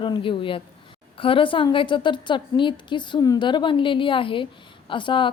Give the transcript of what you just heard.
घेऊयात. खरं सांगायचं तर चटणी इतकी सुंदर बनलेली आहे, असा.